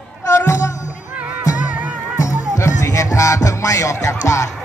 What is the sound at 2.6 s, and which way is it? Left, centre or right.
Music, left.